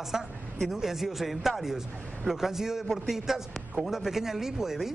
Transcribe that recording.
Y no, han sido sedentarios. Los que han sido deportistas, con una pequeña lipo de 20